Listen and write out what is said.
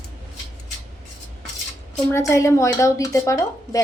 তোমরা চাইলে ময়দাও দিতে পারো।